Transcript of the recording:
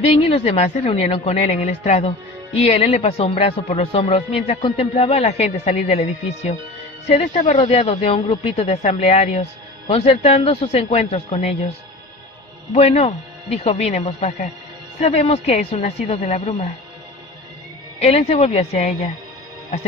Vin y los demás se reunieron con él en el estrado, y Ellen le pasó un brazo por los hombros mientras contemplaba a la gente salir del edificio. Sed estaba rodeado de un grupito de asamblearios, concertando sus encuentros con ellos. Bueno, dijo Vin en voz baja, sabemos que es un nacido de la bruma. Ellen se volvió hacia ella.